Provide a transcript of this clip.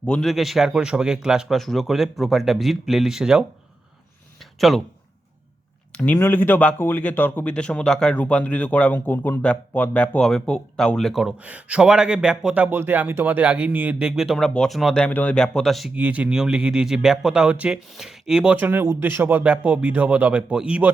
বন্ধুদেরকে শেয়ার করে সবাইকে ক্লাস করার সুযোগ করে দেবে। প্রোফাইলটা ভিজিট, প্লে লিস্টে যাও। চলো, নিম্নলিখিত বাক্যগুলিকে তর্কবিদ্যাসম্মত আকারে রূপান্তরিত করা এবং কোন কোন পদ ব্যাপ্য অব্যাপ্য তা উল্লেখ করো। সবার আগে ব্যাপ্যতা বলতে আমি তোমাদের আগেই নিয়ে দেখবে তোমরা বচন অধ্যায়ে আমি তোমাদের ব্যাপ্যতা শিখিয়েছি, নিয়ম লিখিয়ে দিয়েছি। ব্যাপ্যতা হচ্ছে এ বচনের উদ্দেশ্যপদ ব্যাপ্য, বিধপদ অব্যাপ্য। ই।